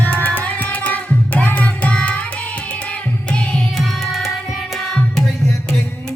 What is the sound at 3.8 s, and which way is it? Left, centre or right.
Music, centre.